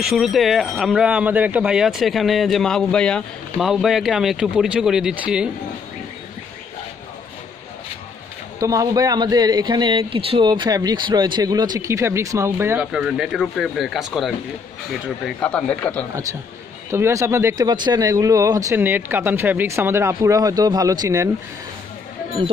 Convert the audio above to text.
শুরুতে আমরা আমাদের একটা ভাইয়া আছে এখানে, যে মাহবুব ভাইয়া, মাহবুব ভাইয়াকে আমি একটু পরিচয় করিয়ে দিচ্ছি। তো মাহবুব ভাইয়া, আমাদের এখানে কিছু ফ্যাব্রিক্স রয়েছে, এগুলো হচ্ছে কি ফ্যাব্রিক্স মাহবুব ভাইয়া? আপনার নেটের উপরে কাজ করা আর কি, নেটের উপরে কাতান, নেট কাতান। আচ্ছা, তো ভিউয়ার্স আপনারা দেখতে পাচ্ছেন এগুলো হচ্ছে নেট কাতান ফ্যাব্রিক্স, আমাদের আপুরা হয়তো ভালো চিনেন। তো